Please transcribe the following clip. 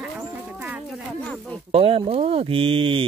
เอาใส่กระตาเจ้าได้ บ่งามบ่พี่